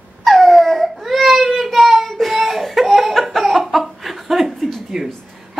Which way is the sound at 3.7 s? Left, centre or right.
Centre.